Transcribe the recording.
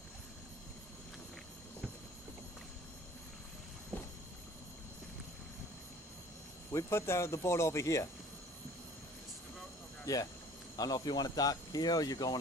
We put the boat over here. This is the boat? Okay. Yeah. I don't know if you want to dock here or you're going.